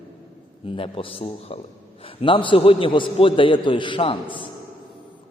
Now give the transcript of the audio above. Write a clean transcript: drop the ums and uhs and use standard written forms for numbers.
Не послухали. Нам сьогодні Господь дає той шанс.